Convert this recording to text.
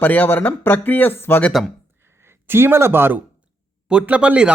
పర్యావరణం ప్రక్రియ స్వాగతం. చీమల బారు పొట్లపల్లి.